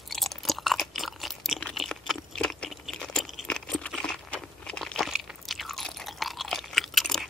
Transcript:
(no speech)